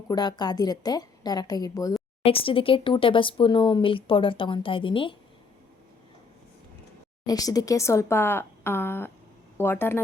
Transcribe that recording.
ಕೂಡ ಕಾದಿರುತ್ತೆ, ಡೈರೆಕ್ಟಾಗಿ ಇಡ್ಬೋದು. ನೆಕ್ಸ್ಟ್ ಇದಕ್ಕೆ 2 table spoon milk powder ತೊಗೊತಾ ಇದ್ದೀನಿ. ನೆಕ್ಸ್ಟ್ ಇದಕ್ಕೆ ಸ್ವಲ್ಪ ವಾಟರ್ನ.